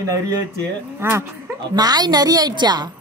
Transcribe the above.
நரியாச்சு. நாய் நரி ஆயிடுச்சா?